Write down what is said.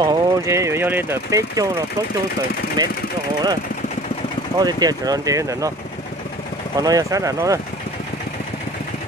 Hồ chế yếu lên được bé châu nó có châu tới mét nó hồ đó. Có thì tiền cho nó chế nó. Còn nó sát là nó.